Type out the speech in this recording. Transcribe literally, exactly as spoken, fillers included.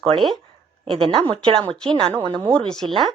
ಕೊಳ್ಳಿ. ಇದನ್ನು ಮುಚ್ಚಳ ಮುಚ್ಚಿ ನಾನು ಒಂದು ಮೂರು ವಿಸಿಲ್ನ.